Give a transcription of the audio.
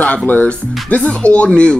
Travelers. This is all new.